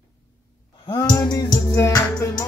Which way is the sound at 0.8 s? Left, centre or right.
Left.